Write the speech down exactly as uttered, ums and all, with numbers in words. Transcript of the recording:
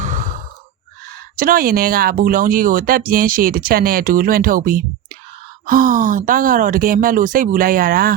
ကျွန်တော်ရင်ထဲကအပူလုံးကြီးကိုသက်ပြင်းရှည်တစ်ချက်နဲ့အတူလွှင့်ထုတ်ပြီးဟာတားကတော့တကယ်မှတ်လို့စိတ်ပူလိုက်ရတာ။